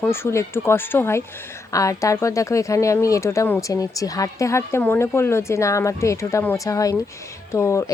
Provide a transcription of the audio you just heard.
শুলে একটু কষ্ট হয়। আর তারপর দেখো এখানে আমি এঁটোটা মুছে নিচ্ছি। হাঁটতে হাঁটতে মনে পড়লো যে না, আমার তো এঁটোটা মোছা হয়নি। তো।